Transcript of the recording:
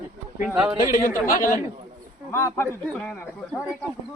दगड घेऊन तर मागायला.